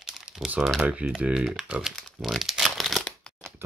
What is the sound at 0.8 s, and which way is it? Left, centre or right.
Speech, right.